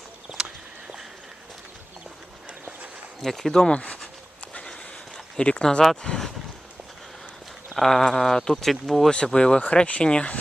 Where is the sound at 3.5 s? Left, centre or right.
Centre.